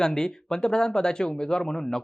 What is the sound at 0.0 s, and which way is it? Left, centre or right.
Speech, centre.